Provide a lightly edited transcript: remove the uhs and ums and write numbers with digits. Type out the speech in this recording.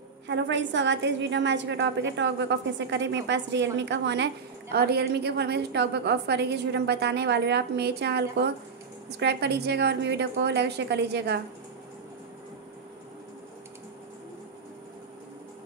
Hello friends, स्वागत है इस वीडियो में। आज का टॉपिक है talk back of कैसे करें। मेरे पास रियलमी का फ़ोन है और रियलमी के फ़ोन में talk back of करेंगे इस वीडियो में बताने वाले हूँ। आप मेरे चैनल को सब्सक्राइब कर लीजिएगा और मेरे वीडियो को लाइक शेयर कर लीजिएगा।